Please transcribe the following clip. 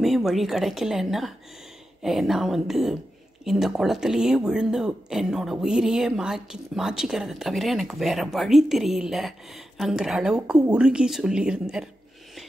வழி கிடைக்கலன்னா நான் வந்து இந்த குளத்துலையே விழுந்து என்னோடய உயிரையே மாச்சிக்கிறத தவிர எனக்கு வேறு வழி தெரியல அங்கிற அளவுக்கு உருகி சொல்லியிருந்தார்.